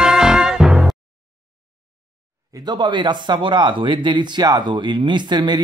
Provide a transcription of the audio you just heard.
E dopo aver assaporato e deliziato il Mr.